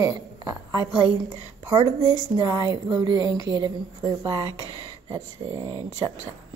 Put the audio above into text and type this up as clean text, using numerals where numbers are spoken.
I played part of this, and then I loaded it in creative and flew back. That's in.